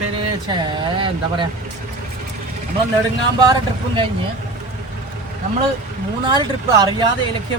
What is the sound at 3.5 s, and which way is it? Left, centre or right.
Speech, centre.